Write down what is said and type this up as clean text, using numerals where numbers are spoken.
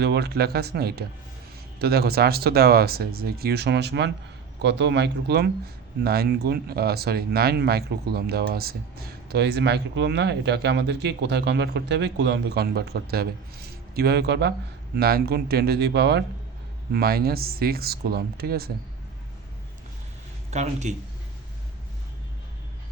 Kilovolt লেখা আছে না এটা? তো দেখো, চার্জ তো দেওয়া আছে যে কিউ সমান সমান কত মাইক্রোকুলম? 9 গুণ, সরি, 9 মাইক্রোকুলম দেওয়া আছে। তো এই যে মাইক্রোকুলম না, এটাকে আমাদেরকে কোথায় কনভার্ট করতে হবে? কুলম্বে কনভার্ট করতে হবে। কীভাবে করবা? 9 গুণ 10 to the power -6 coulomb, ঠিক আছে? কারণ কি?